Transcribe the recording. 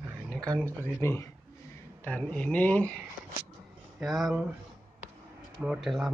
Nah, ini kan seperti ini. Dan ini yang model.